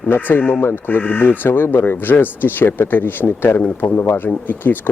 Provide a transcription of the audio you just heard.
На цей момент, коли відбудуться вибори, вже стіче п'ятирічний термін повноважень і Київської.